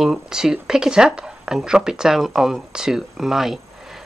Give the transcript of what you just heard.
To pick it up and drop it down onto my